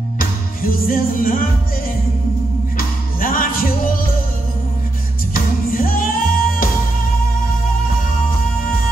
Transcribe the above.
'Cause there's nothing like your love to get me high.